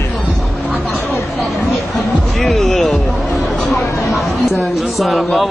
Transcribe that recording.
You little. Inside a bubble.